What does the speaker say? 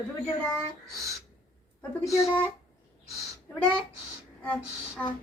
പപ്പിക്കുട്ടി എവിടെ? പപ്പിക്കുട്ടി എവിടെ? എവിടെ? ആ ആ.